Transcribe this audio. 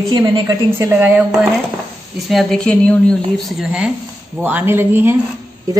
देखिए मैंने कटिंग से लगाया हुआ है, इसमें आप देखिए new new leaves जो हैं वो आने लगी हैं। इधर।